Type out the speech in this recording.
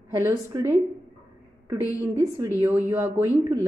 Hello student, today in this video you are going to